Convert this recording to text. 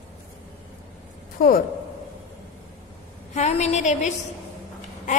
4. How many rabbits?